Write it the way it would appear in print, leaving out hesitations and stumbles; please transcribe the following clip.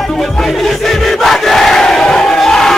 You see me back?